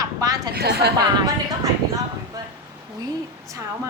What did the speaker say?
ลับบ้านฉันจะสบาย วันหนึงต้องขายกี่รอบของพี่เปิ้ล อุ้ยเช้ามา